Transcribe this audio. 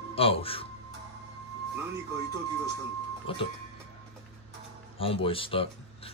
Oh. What the? Homeboy's stuck.